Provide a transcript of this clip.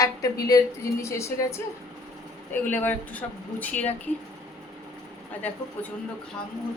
একটা বিলের জিনিস এসে গেছে, এগুলো এবার একটু সব গুছিয়ে রাখি। আর দেখো প্রচণ্ড ঘাম।